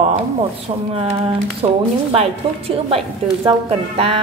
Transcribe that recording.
Có một số những bài thuốc chữa bệnh từ rau cần tao.